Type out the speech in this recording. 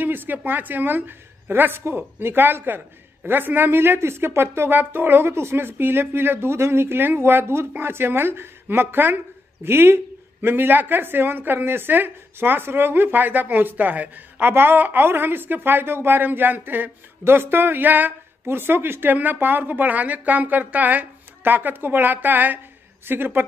इसके 5 ml रस को निकाल कर, रस ना मिले तो इसके पत्तों का आप तोड़ोगे तो उसमें से पीले पीले दूध निकलेंगे, वह दूध 5 ml मक्खन घी में मिलाकर सेवन करने से श्वास रोग में फायदा पहुंचता है। अब आओ और हम इसके फायदों के बारे में जानते हैं। दोस्तों, यह पुरुषों की स्टेमिना पावर को बढ़ाने का काम करता है, ताकत को बढ़ाता है, शीघ्र।